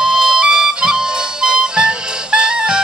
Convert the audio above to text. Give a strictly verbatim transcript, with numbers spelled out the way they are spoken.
(no speech)